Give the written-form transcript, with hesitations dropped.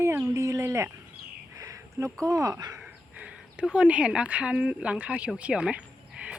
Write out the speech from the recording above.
อย่างดีเลยแหละ แล้วก็ ทุกคนเห็นอาคารหลังคาเขียวๆไหม?